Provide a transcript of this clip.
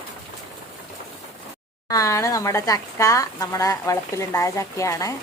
ആണ് നമ്മുടെ ചക്ക, നമ്മുടെ വളപ്പിലുണ്ടായ ചക്കയാണ്.